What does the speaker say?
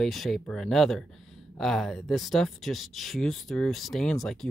Shape, or another. This stuff just chews through stains like you